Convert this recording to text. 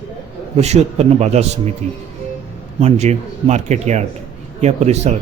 कृषी उत्पन्न बाजार समिती म्हणजे मार्केट यार्ड या परिसरात.